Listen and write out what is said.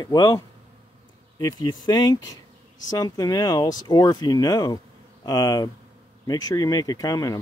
Well, if you think something else, or if you know, make sure you make a comment.